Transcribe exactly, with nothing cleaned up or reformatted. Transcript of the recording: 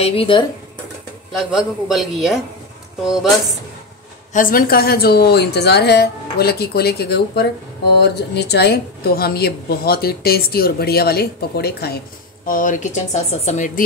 भी इधर लगभग उबल गई है। तो बस हस्बैंड का है जो इंतज़ार है, वो लकी को लेके गए ऊपर और नीचे आए तो हम ये बहुत ही टेस्टी और बढ़िया वाले पकौड़े खाएं। और किचन साथ साथ समेट दी।